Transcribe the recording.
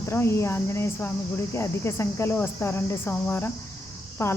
ఈ ఆంజనేయ స్వామి గుడికి అధిక సంఖ్యలో వస్తారండి సోమవారం.